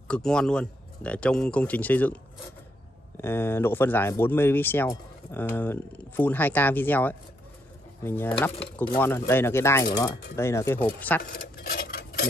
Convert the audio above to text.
Cực ngon luôn để trông công trình xây dựng. Độ phân giải 40 pixel, full 2K video ấy. Mình lắp cực ngon luôn. Đây là cái đai của nó, đây là cái hộp sắt.